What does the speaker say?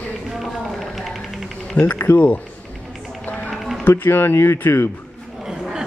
That's cool. Put you on YouTube.